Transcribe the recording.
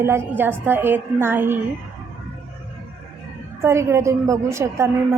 जास्त येत नाही. तर इकडे तुम्ही बघू शकता मी.